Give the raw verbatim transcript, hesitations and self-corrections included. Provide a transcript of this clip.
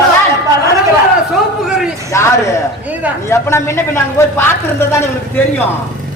Soap கறி. யாரு? நீதான். நீ எப்பனா முன்ன பின்ன அங்க போய் பார்த்து இருந்தா உனக்கு தெரியும்.